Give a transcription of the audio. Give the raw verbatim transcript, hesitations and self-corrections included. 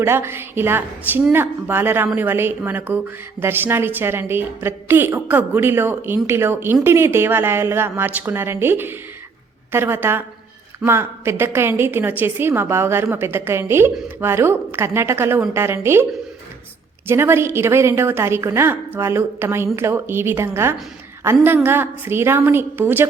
కూడా ఇలా చిన్న బాలరాముని వలె మనకు దర్శనాలు ఇచ్చారండి. ప్రతి ఒక్క గుడిలో, ఇంటిలో, ఇంటిని దేవాలయాలుగా మార్చుకున్నారండి. తర్వాత మా పెద్దక్కయ్య అండి, తినొచ్చేసి మా బావగారు, మా పెద్దక్కయ్య అండి. వారు కర్ణాటకలో ఉంటారండి. జనవరి ఇరవై రెండవ తారీఖున వాళ్ళు తమ ఇంట్లో ఈ విధంగా అందంగా శ్రీరాముని పూజ.